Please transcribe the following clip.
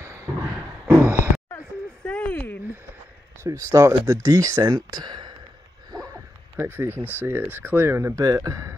That's insane. So we've started the descent. Hopefully you can see it, it's clearing a bit.